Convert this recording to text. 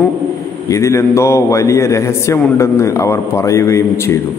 ഇതിലെന്തോ വലിയ രഹസ്യമുണ്ടെന്ന് അവർ പറയുകയും ചെയ്തു.